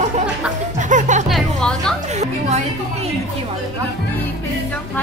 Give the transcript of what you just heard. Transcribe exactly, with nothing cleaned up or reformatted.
야, 이거 맞아? 이거 와이투케이 느낌 아닌가? 이 패션?